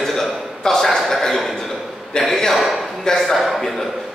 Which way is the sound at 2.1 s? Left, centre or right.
Left.